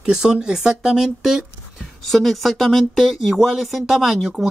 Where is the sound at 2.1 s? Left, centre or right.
Centre.